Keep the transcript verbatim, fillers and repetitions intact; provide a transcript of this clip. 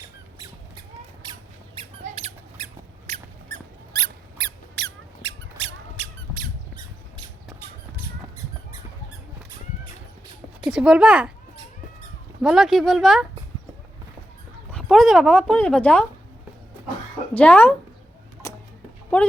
কিছু বলবা? বলো, কি বলবা? পড়ে যাবা বাবা, পড়ে যাবা, যাও যাও, পড়ে।